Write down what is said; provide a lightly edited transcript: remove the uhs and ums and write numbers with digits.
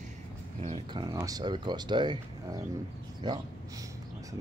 Kind of nice overcast day. Yeah. Nice.